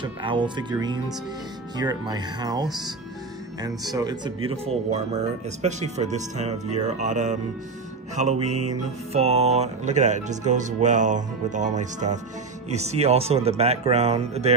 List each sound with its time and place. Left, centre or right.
0.0 s speech: centre